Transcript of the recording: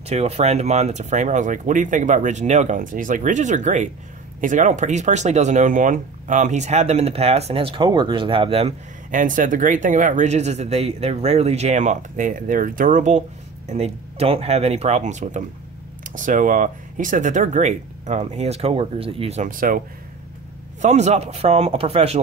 To a friend of mine that's a framer. I was like, what do you think about Ridgid nail guns? And he's like, Ridgids are great. He's like, he personally doesn't own one. He's had them in the past and has coworkers that have them, and said the great thing about Ridgids is that they rarely jam up. They're durable and they don't have any problems with them. So he said that they're great. He has coworkers that use them. So thumbs up from a professional.